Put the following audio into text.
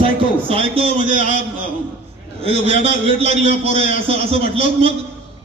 सायको. सायको म्हणजे हा वेड लागलेला पोर आहे असं असं म्हटलं मग.